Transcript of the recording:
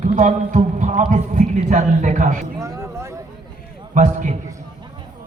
দুর্দান্ত ভাবে সিগনেচার লেখা বাসকে।